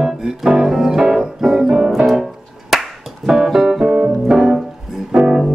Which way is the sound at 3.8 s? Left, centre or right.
Centre.